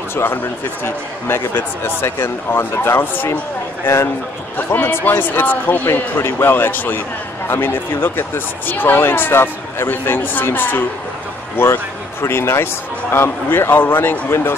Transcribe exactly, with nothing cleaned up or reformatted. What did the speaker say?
To one hundred fifty megabits a second on the downstream, and performance-wise it's coping pretty well actually. I mean, if you look at this scrolling stuff, everything seems to work pretty nice. Um, we are running Windows